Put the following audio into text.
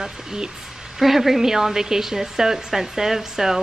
Eats for every meal on vacation is so expensive, so